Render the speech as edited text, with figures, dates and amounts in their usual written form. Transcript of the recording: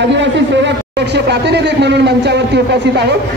आदिवासी सेवा पक्ष प्रातिनिधिक म्हणून मंचावरती उपस्थित आहेत.